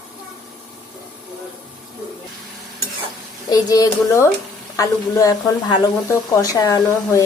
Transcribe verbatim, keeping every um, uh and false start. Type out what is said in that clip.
এই যে এগুলো আলুগুলো এখন ভালো মতো কষানো হয়ে।